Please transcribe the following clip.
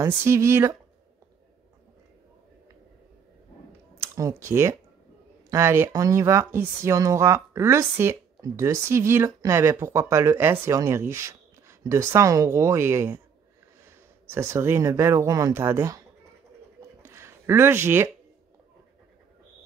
En civil. Ok. Allez, on y va. Ici, on aura le C de civil. Eh ben, pourquoi pas le S et on est riche. De 100 euros et ça serait une belle remontade. Le G.